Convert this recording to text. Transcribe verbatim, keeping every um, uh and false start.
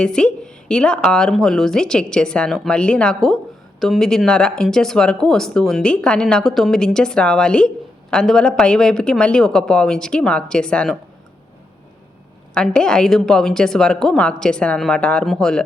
ఇలా arm whole లూజ్ని check చేశాను. మళ్ళీ నాకు తొమ్మిదిన్నర ఇంచెస్ వరకు వస్తూ ఉంది, కానీ నాకు తొమ్మిది ఇంచెస్ రావాలి. అందువల్ల పై వైపుకి మళ్ళీ ఒక పావు ఇంచ్కి మార్క్ చేశాను. అంటే ఐదు పావు ఇంచెస్ వరకు మార్క్ చేశాను అనమాట ఆర్మ్ హోల్.